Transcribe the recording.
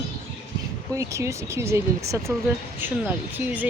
Bu 200, 250'lik satıldı. Şunlar 250.